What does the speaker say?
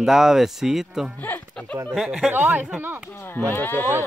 Daba besitos. Y cuando se ofreció. No, eso no. Cuando se ofreció.